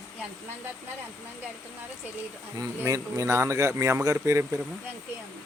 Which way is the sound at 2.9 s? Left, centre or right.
Right.